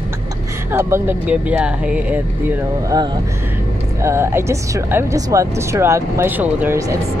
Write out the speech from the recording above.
Habang nagbibiyahe and I just want to shrug my shoulders and